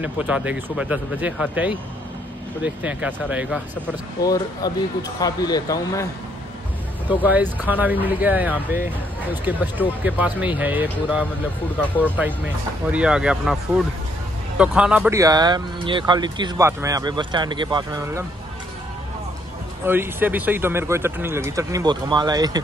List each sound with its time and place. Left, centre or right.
0.0 s speech: centre
4.2 s speech: centre
7.2 s speech: centre
12.9 s speech: centre
14.6 s speech: centre
19.8 s speech: centre